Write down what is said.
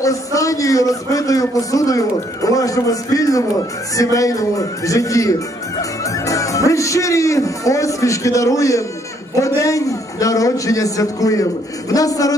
Останньою розбитою посудою у вашому спільному сімейному житті. Ми щирі посмішки даруємо, бо день народження святкуємо. В нас